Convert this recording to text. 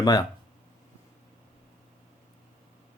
얼마야?